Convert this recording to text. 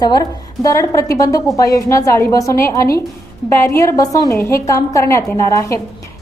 दरड प्रतिबंधक उपाययोजना, जाळी बसवणे आणि बॅरियर बसवणे हे काम करण्यात येणार आहे.